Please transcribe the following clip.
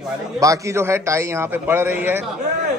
बाकी जो है टाई यहाँ पे पड़ रही है।